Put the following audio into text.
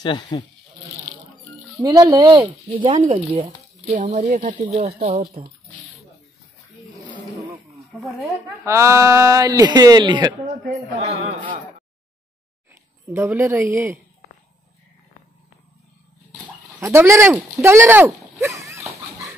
मिलल है, ये जान गइल बिया कि हमारे खातिर व्यवस्था होता। हाँ ले लिया। दबले रहिए, हाँ, दबले रहो, दबले रहो।